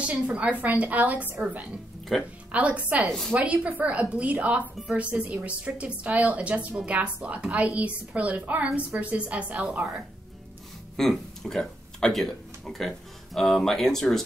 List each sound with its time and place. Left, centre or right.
0.0 s a woman's voice: centre
3.1 s a woman's voice: centre
3.3 s a woman's voice: centre
11.0 s speech: centre